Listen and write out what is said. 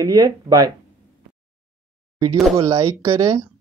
लिए bye. Video को like करें।